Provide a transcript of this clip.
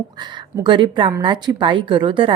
गरीब ब्राह्मणाची बाई गरोदर.